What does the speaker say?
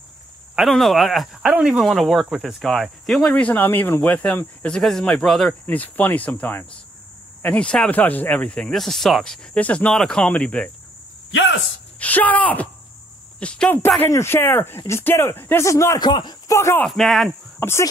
I don't know. I don't even want to work with this guy. The only reason I'm even with him is because he's my brother and he's funny sometimes. And he sabotages everything. This sucks. This is not a comedy bit. Yes! Shut up! Just go back in your chair and just get out. This is not a fuck off, man! I'm sick.